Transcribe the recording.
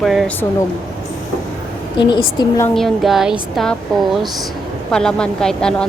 Sunog. Ini-steam lang yun, guys. Tapos, palaman kahit ano.